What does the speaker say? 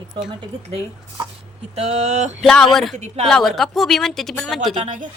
Tomato घेतले इथं. Flower. काय म्हणते ती? फ्लावर का कोबी म्हणते ती पण म्हणते ती. वाटाणा.